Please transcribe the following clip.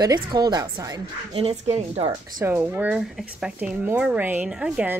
But it's cold outside and it's getting dark, so we're expecting more rain again.